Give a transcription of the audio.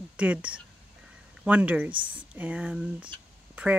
did wonders, and prayer.